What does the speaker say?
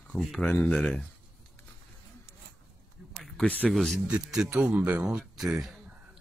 Comprendere queste cosiddette tombe, molte.